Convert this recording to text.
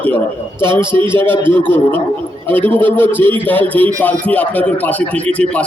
দেওয়া। তো আমি সেই জায়গা জোর করবো না। আমি এটুকু বলবো, যেই দল যেই প্রার্থী আপনাদের পাশে থেকেছে, পাশে।